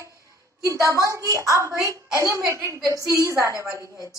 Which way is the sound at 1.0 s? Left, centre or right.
Right.